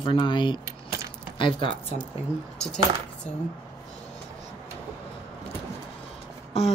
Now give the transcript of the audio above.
Overnight, I've got something to take, so. All